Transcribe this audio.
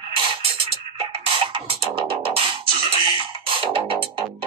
To the beat.